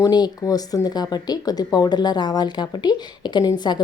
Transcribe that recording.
నూనె ఎక్కువ వస్తుంది కాబట్టి కొద్ది పౌడర్లా రావాలి కాబట్టి ఇక్కడ నేను సగం.